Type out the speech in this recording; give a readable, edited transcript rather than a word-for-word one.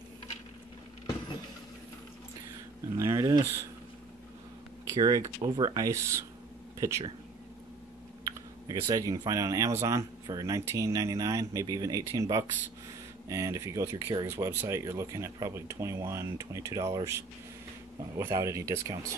And there it is. Keurig Over Ice Pitcher. Like I said, you can find it on Amazon for $19.99, maybe even 18 bucks. And if you go through Keurig's website, you're looking at probably $21, $22 without any discounts.